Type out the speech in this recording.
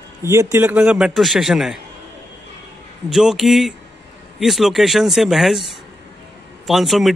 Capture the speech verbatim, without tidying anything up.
ये Tilak Nagar metro station है, जो कि इस लोकेशन से महज पाँच सौ मीटर।